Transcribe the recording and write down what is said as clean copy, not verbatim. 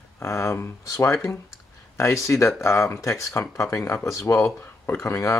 Swiping. Now you see that text popping up as well, or coming up.